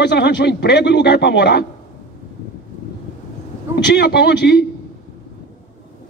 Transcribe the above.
Arranjou emprego e lugar para morar. Não tinha para onde ir.